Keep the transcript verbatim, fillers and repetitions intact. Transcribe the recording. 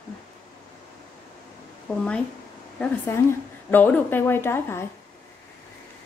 Con máy rất là sáng nha. Đổi được tay quay trái phải.